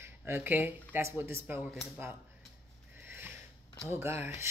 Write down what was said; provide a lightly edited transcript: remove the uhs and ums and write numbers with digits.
Okay? That's what this spell work is about. Oh gosh.